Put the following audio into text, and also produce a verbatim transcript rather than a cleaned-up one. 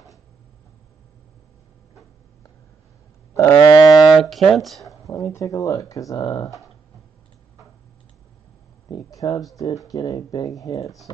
Uh, Kent, let me take a look, 'cause uh, the Cubs did get a big hit. So.